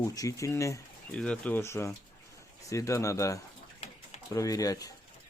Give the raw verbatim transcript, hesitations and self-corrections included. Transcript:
Поучительне из-за того, що всегда надо проверять.